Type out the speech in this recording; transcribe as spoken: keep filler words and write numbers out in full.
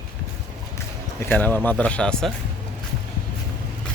এখানে আবার মাদ্রাসা আছে।